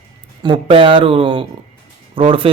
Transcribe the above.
36 road.